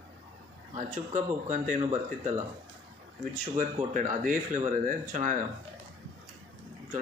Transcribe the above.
ಆ ಚುಪ್ಕ ಪುಪ್ಕ ಅಂತ ಏನೋ ಬರ್ತಿತ್ತಲ್ಲ, with sugar coated, ಅದೇ ಫ್ಲೇವರ್ ಇದೆ. ಚೆನ್ನಾಗಿದೆ.